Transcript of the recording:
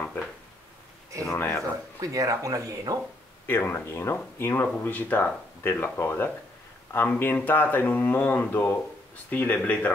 Se non erro. Quindi era un alieno. Era un alieno in una pubblicità della Kodak, ambientata in un mondo stile Blade.